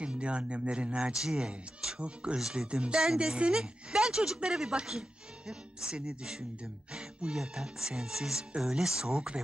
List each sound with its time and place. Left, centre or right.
0.0 s a woman's voice: right
6.6 s music: right
7.3 s a woman's voice: centre